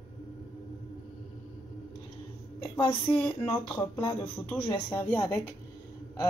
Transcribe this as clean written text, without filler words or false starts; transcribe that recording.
Et voici notre plat de foutou. Je vais servir avec